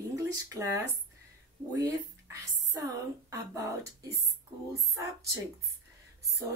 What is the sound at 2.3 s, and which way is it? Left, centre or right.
Speech, centre.